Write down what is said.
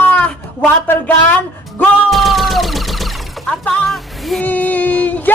Water gun, go! Attack!